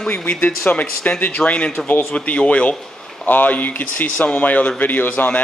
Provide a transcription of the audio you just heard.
We did some extended drain intervals with the oil. You can see some of my other videos on that.